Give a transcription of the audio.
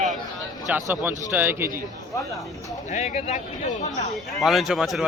450 টাকা কেজি। মালঞ্চ মাছের।